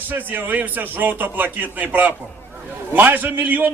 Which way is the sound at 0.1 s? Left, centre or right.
Right.